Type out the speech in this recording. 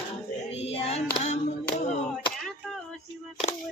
આંગળીયા નામ જો. ત્યાં તો શિવ.